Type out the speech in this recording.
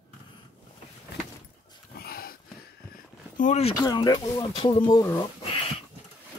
Motor's grounded. We want to pull the motor up.